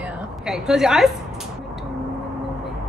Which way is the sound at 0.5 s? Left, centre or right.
Centre.